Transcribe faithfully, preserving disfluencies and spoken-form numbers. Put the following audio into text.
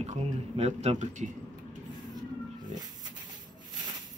Com meio tampo aqui. Deixa eu ver.